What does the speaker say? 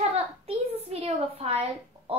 Hat dieses Video gefallen.